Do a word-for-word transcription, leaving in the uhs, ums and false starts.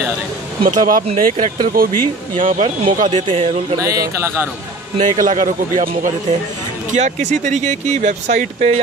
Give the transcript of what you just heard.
जा रहे हैं। मतलब आप नए करेक्टर को भी यहाँ पर मौका देते हैं रोल करने नए का, कलाकारों नए कलाकारों को भी आप मौका देते हैं। क्या किसी तरीके की वेबसाइट पे या